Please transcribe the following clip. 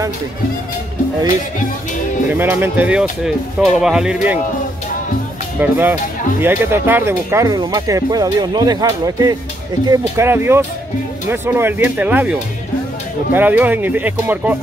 Oís, primeramente Dios, todo va a salir bien, ¿verdad? Y hay que tratar de buscar lo más que se pueda a Dios, no dejarlo. Es que buscar a Dios no es solo el diente, el labio. Buscar a Dios es como